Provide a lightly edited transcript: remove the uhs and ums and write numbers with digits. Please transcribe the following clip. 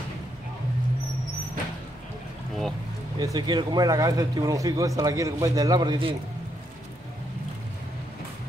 Oh. Ese quiere comer la cabeza del tiburoncito, esa la quiere comer del hambre que tiene.